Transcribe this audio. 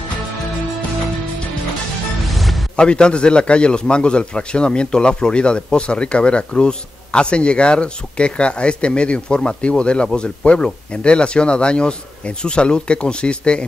Habitantes de la calle Los Mangos del fraccionamiento La Florida de Poza Rica, Veracruz, hacen llegar su queja a este medio informativo de La Voz del Pueblo en relación a daños en su salud que consiste en